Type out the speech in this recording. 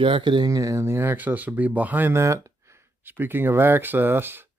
Jacketing and the access would be behind that. Speaking of access,